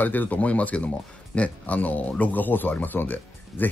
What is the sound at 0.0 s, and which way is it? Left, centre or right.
Speech, left.